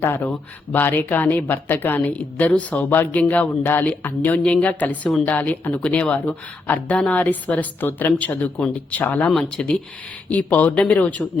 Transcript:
భార్య కానీ భర్త కానీ ఇద్దరూ సౌభాగ్యంగా ఉండాలి, అన్యోన్యంగా కలిసి ఉండాలి అనుకునేవారు అర్ధనారీశ్వర స్తోత్రం చదువుకోండి, చాలా మంచిది. ఈ పౌర్ణమి రోజు.